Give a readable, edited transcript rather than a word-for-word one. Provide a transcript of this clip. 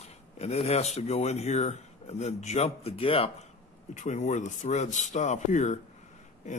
And it has to go in here and then jump the gap between where the threads stop here and